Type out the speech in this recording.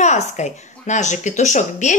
Краской. Наш же петушок беленький.